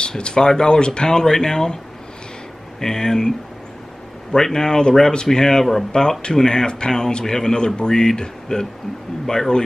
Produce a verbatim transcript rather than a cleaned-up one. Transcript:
It's five dollars a pound right now, and right now the rabbits we have are about two and a half pounds. We have another breed that by early